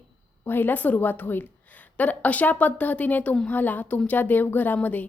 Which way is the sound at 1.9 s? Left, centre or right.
Left.